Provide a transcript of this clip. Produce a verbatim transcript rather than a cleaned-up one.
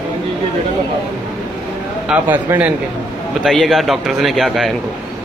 आप हस्बैंड हैं इनके, बताइएगा डॉक्टर्स ने क्या कहा है इनको।